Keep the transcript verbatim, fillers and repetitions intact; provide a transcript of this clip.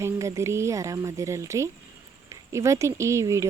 ಹೆಂಗದಿರಿ? ಆರಾಮದಿರಲ್ರಿ? ಇವತ್ತಿನ ಈ ವಿಡಿಯೋ.